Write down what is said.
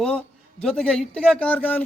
ಜೊತೆಗೆ ಇಟ್ಟಿಗೆ ಕಾರ್ಖಾನೆ.